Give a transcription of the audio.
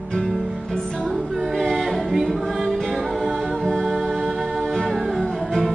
A song for every one of us.